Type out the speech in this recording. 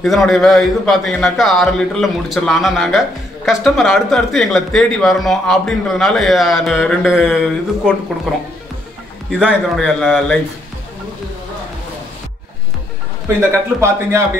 இதனுடைய இது பார்த்தீங்கன்னாக்கா 6 லிட்டரில் முடிச்சிடலாம். ஆனால் நாங்கள் கஸ்டமர் அடுத்து அடுத்து எங்களை தேடி வரணும் அப்படின்றதுனால 2 இது கோட்டு கொடுக்குறோம். இதுதான் இதனுடைய லைஃப். இப்போ இந்த கட்டில் பார்த்தீங்க.